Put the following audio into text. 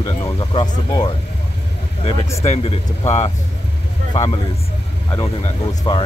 Student loans across the board. They've extended it to PATH families. I don't think that goes far.